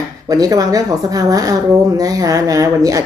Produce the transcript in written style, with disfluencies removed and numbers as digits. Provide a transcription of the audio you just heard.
วันนี้ระวังเรื่องของสภาวะอารมณ์นะคะนะวันนี้อาจ